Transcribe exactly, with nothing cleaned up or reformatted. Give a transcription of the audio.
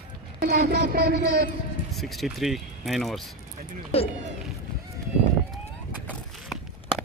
Sixty three nine overs.